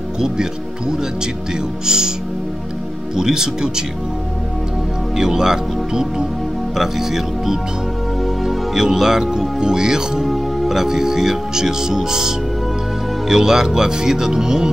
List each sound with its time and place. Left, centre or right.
0.2 s speech: centre
3.2 s speech: centre
5.1 s speech: centre
8.7 s speech: centre
10.2 s speech: centre